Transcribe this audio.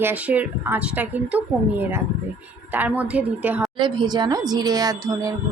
গ্যাসের আঁচটা কিন্তু কমিয়ে রাখবে। তার মধ্যে দিতে হবে ভেজানো জিরে আর ধনের।